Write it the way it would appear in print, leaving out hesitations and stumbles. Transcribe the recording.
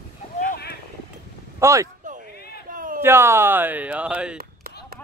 Ôi. Trời ơi.